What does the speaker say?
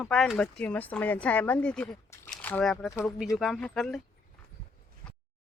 પાય ને બધી મસ્ત મજાની છાયા બાંધી દીધી છે. હવે આપણે થોડુંક બીજું કામ છે કરી લઈ.